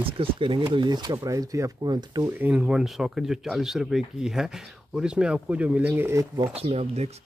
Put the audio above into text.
Discuss करेंगे तो ये इसका प्राइस भी आपको 2 in 1 socket जो 40 रुपये की है। और इसमें आपको जो मिलेंगे एक बॉक्स में आप देख।